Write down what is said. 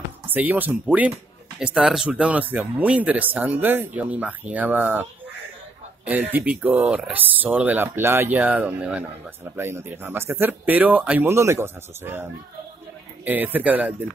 Seguimos en Puri. Está resultando una ciudad muy interesante. Yo me imaginaba el típico resort de la playa, donde, bueno, vas a la playa y no tienes nada más que hacer, pero hay un montón de cosas, o sea, cerca del